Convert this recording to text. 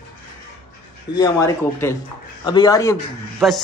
ये हमारे कॉकटेल। अबे यार ये बस।